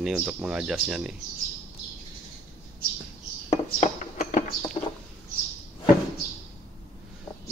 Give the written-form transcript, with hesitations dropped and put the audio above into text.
Ini untuk mengajasnya nih.